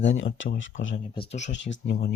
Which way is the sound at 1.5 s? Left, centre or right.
Left.